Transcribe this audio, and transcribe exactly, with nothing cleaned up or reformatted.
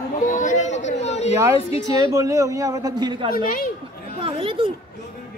यार इसकी छह बॉलें हो गई, अब तक डील कर लो। पागल है तू।